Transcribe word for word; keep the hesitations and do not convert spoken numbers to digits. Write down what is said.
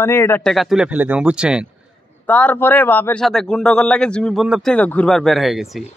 মানে এটা টাকা তুলে ফেলে দেবো, বুঝছেন? তারপরে বাপের সাথে গুন্ডগোল লাগে জমি বন্ধক থেকে ঘুরবার বের হয়ে গেছি।